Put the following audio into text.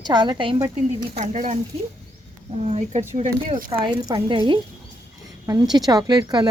చాలా టైం పట్టింది ఇవి పండడానికి. ఇక్కడ చూడండి, కాయలు పండాయి, మంచి చాక్లెట్ కలర్.